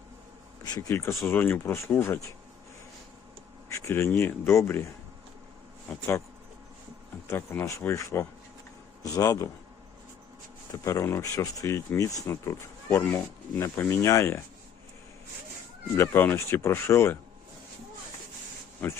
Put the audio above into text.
Ще кілька сезонів прослужать. Шкіряні добрі. Отак у нас вийшло ззаду. Тепер воно все стоїть міцно тут. Форму не поміняє. Для певності прошили. Оцю.